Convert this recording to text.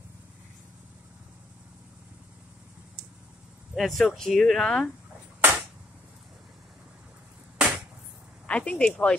That's so cute, huh? I think they probably